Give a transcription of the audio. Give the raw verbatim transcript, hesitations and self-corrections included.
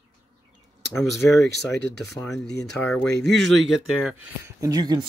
I was very excited to find the entire wave. Usually you get there and you can